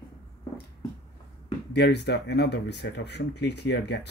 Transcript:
There is the another reset option. Click here, get